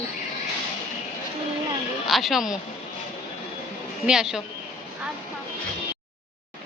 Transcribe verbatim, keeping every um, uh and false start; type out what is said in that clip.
আসো আম্মু, নিয়ে আসো।